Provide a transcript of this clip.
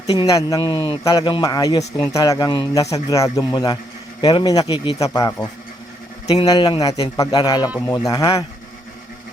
Tingnan ng talagang maayos kung talagang nasagrado mo na. Pero may nakikita pa ako. Tingnan lang natin, pag-aralan ko muna ha.